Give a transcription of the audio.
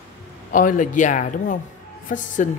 Oi là già đúng không? Fashion.